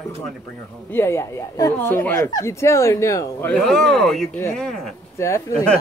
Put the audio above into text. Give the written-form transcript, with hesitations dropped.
I wanted to bring her home. Yeah. So You tell her no. No, you can't. Definitely.